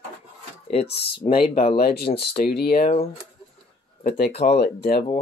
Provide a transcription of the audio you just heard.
It's made by Legend Studio, but they call it Devil